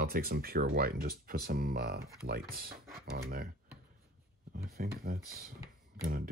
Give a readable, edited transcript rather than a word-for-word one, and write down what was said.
I'll take some pure white and just put some lights on there. I think that's gonna do.